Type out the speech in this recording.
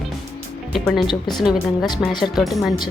ఇప్పుడు నేను చూపిస్తున్న విధంగా స్మాషర్ తోటి మంచిగా.